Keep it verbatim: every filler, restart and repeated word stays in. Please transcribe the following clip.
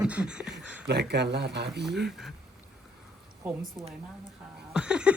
รายการล่าท้าผี ผมสวยมากนะคะ